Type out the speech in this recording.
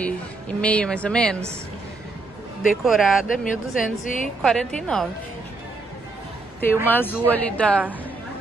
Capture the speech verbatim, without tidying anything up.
E meio, mais ou menos. Decorada, mil duzentos e quarenta e nove. Tem uma azul ali da...